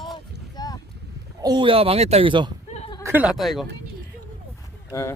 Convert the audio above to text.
어우, 야, 망했다, 여기서. 큰일 났다, 이거. 예.